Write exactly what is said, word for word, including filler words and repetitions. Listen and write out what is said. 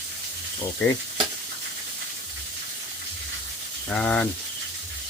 Okay. Yan.